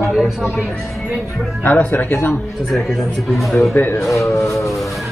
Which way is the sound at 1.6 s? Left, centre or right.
Left.